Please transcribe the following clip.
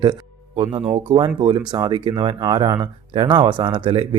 ഒന്ന് നോക്കുവാൻ പോലും സാധിക്കുന്നവൻ ആരാണ്? രണാവസാനത്തിലെ.